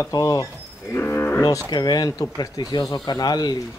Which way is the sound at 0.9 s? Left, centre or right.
Left.